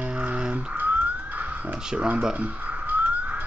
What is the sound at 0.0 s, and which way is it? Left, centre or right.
Crow, right.